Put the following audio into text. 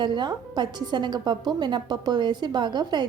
పచ్చిశనగపప్పు, మినప్పప్పు వేసి బాగా ఫ్రై.